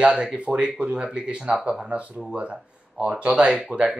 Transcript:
याद है कि 4/1 को जो है एप्लीकेशन आपका भरना शुरू हुआ था और 14/1 को, दैट.